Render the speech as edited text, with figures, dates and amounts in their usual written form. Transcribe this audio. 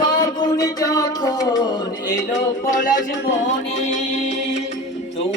ফাগুন যখন এলো পলাশ বনে।